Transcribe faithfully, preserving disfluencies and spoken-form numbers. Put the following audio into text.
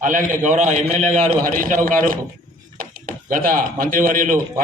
అలాగే గౌరవ ఎమ్మెల్యే గారు హరీష్ రావు గారు, గత మంత్రివర్యులు.